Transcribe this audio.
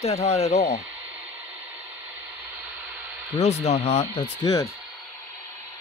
That hot at all. Grill's not hot. That's good.